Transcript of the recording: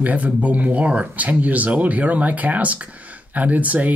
We have a Bowmore, 10 years old, here on my cask, and it's a